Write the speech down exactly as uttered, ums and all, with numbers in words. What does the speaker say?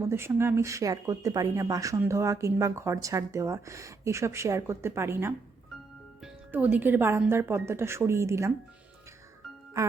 তোমাদের সঙ্গে আমি শেয়ার করতে পারি না, বাসন ধোয়া কিংবা ঘর ঝাড় দেওয়া এইসব শেয়ার করতে পারি না। তো ওদিকের বারান্দার পর্দাটা সরিয়ে দিলাম। আর।